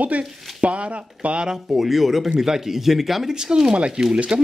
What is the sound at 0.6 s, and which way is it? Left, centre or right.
Speech, right.